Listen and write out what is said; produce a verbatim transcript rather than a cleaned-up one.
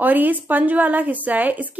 और ये स्पंज वाला हिस्सा है, इसकी।